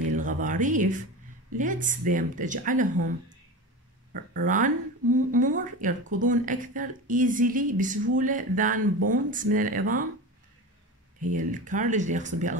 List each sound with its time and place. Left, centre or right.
0.1 s speech: right
11.3 s speech: right